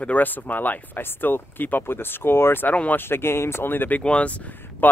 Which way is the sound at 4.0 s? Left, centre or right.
Left.